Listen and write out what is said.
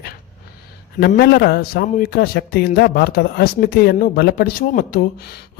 ನಮ್ಮೆಲ್ಲರ ಸಾಮೂಹಿಕ ಶಕ್ತಿಯಿಂದ ಭಾರತದ ಅಸ್ಮಿತೆಯನ್ನು ಬಲಪಡಿಸುವ ಮತ್ತು.